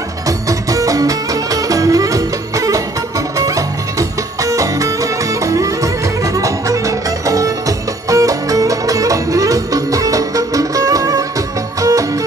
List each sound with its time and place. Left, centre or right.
0.3 s music: right